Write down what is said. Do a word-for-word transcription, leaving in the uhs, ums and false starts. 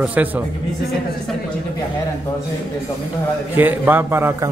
Proceso. Es que dice que esta, esta chica es viajera, entonces el domingo se va de viaje. Que va para